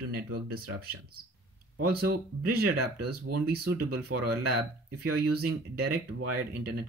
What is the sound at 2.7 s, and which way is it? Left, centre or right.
Speech, right.